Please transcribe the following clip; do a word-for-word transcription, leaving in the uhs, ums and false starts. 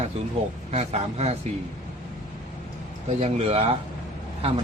ศูนย์หก ห้าสามห้าสี่ ก็ยังเหลือ ถ้ามัน